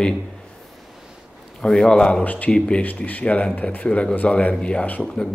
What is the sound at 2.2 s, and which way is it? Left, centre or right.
Speech, left.